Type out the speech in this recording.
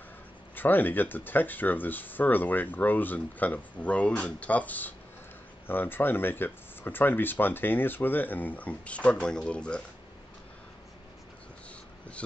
Trying to get the texture of this fur, the way it grows in kind of rows and tufts. And I'm trying to make it, I'm trying to be spontaneous with it, and I'm struggling a little bit. It's